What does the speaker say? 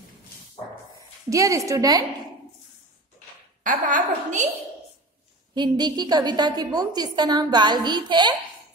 Dear student, अब आप अपनी हिंदी की कविता की बुक जिसका नाम बाल गीत है।